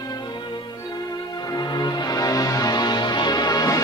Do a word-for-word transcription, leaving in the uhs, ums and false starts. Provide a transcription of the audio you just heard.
(no speech)